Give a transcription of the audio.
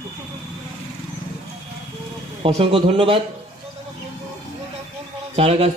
অসংখ্য ধন্যবাদ। চারা গাছ।